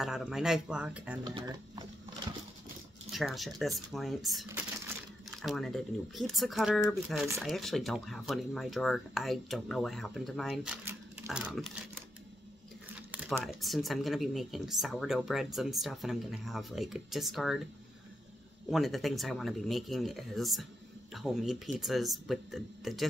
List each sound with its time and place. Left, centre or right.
0.0 s speech: centre
1.2 s speech: centre
3.1 s speech: centre
13.1 s speech: centre
18.7 s speech: centre